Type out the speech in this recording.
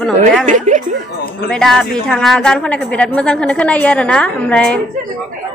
नंबाय आङो। ओमफ्राय दा बिथाङा गान खननायखौ बिराद मोजांखौनो खोनायो आरोना। ओमफ्राय।